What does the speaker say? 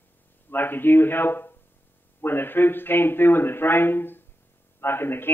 Like, did you help when the troops came through in the trains? Like in the